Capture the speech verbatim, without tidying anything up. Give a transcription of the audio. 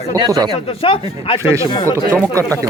কতটা ফ্রেশ এবং কত চমৎকার টাকি।